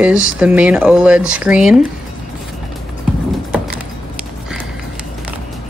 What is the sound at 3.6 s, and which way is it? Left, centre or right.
Keys jangling, right.